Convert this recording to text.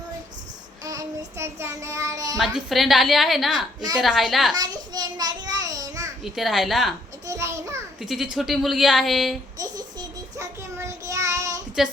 Mister जाने वाले. माझी फ्रेंड आली आहे ना इथे राहायला. माझी फ्रेंड आली आहे ना. इथे राहायला. इथे राही ना. तिची जी छोटी मुलगी आहे. किसी सीधी छोटी मुलगी आहे. तिच्या.